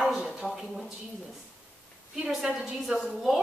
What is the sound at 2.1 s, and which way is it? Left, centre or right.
A woman's voice, centre.